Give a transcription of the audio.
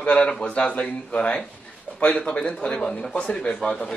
गराएर भोजराजलाई गराएँ। पहिला तपाईँले पनि थोरै भनिदिनु, कसरी भेट भयो तपाईँ?